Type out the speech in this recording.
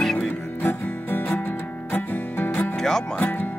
Schwimmen. Glaub mir.